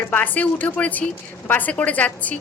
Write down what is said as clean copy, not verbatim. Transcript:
বাসে উঠে পড়েছি, বাসে করে যাচ্ছি।